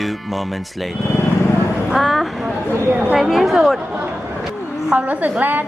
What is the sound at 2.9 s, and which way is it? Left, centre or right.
Speech, right.